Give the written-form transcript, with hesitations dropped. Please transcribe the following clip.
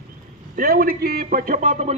దేవునికి పక్షపాతము.